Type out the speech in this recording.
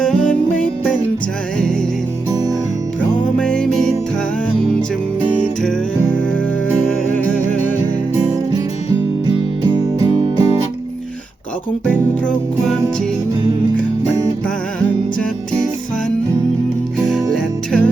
ญไม่เป็นใจ เพราะไม่มีทางจะมีเธอ ก็คงเป็นเพราะความจริง มันต่างจากที่ฝัน และเธอ